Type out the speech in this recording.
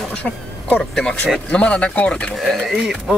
Sun korttimaksu. No mä otan tän kortin. Ei.